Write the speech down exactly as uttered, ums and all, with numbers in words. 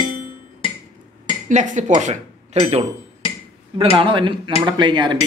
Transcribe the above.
Next portion ശ്രദ്ധിച്ചോളൂ. ഇവിടെ നിന്നാണ് നമ്മുടെ പ്ലേയിങ് ആരംഭിക്കുന്നത്.